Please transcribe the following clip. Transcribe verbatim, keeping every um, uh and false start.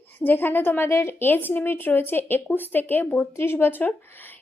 যেখানে তোমাদের age limit রয়েছে একুশ থেকে বত্রিশ বছর।